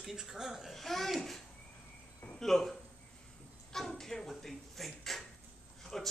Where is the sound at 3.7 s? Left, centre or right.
Centre.